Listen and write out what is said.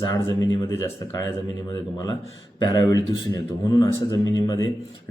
जाड जमिनीमध्ये, जास्त काळ्या जमिनीमध्ये तुम्हाला पॅराविल्ट दिसून येतो. म्हणून अशा जमिनीमध्ये.